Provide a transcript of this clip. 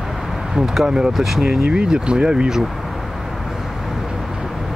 Ну, камера точнее не видит, но я вижу.